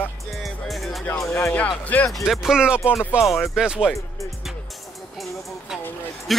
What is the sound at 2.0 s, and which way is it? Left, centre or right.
Speech, centre.